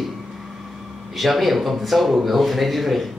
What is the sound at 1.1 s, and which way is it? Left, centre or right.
Speech, centre.